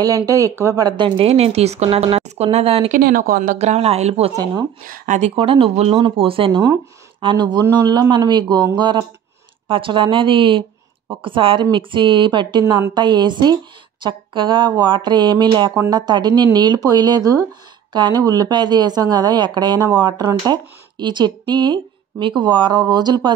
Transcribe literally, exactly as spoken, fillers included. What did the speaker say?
Oil అంటే ఎక్కువ పడుద్దండి. నేను తీసుకున్న తీసుకున్న దానికి నేను ఒక వంద గ్రాముల ఆయిల్ పోసాను. అది కూడా నువ్వుల నూనె పోసాను. ఆ నువ్వుల నూనెలో మనం ఈ గోంగూర పచ్చడి అనేది ఒక్కసారి మిక్సీ పట్టిందంతా వేసి చక్కగా వాటర్ ఏమీ లేకుండా తడి, నేను నీళ్ళు పోయలేదు కానీ ఉల్లిపాయ అది వేసాం కదా, ఎక్కడైనా వాటర్ ఉంటే ఈ చట్నీ మీకు వారం రోజులు.